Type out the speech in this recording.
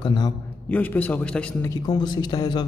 Canal. E hoje, pessoal, vou estar ensinando aqui como você está resolvendo.